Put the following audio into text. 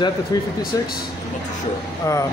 That the 356? I'm not too sure.